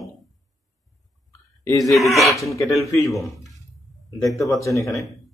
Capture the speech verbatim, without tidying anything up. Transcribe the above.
এই যে দেখতে পাচ্ছেন কেটেল ফিশ বোন, দেখতে পাচ্ছেন এখানে।